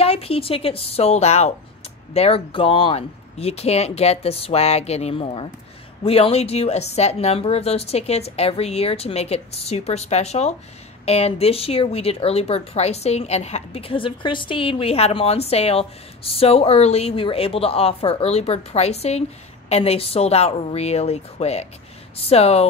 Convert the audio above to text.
VIP tickets sold out. They're gone. You can't get the swag anymore. We only do a set number of those tickets every year to make it super special. And this year we did early bird pricing, and because of Christine, we had them on sale so early. We were able to offer early bird pricing, and they sold out really quick. So